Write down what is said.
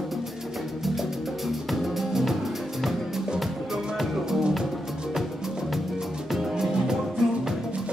Ló máa lò ó.